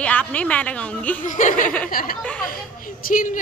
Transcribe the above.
आप नहीं, मैं लगाऊंगी। छीन।